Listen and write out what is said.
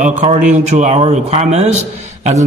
According to our requirements. And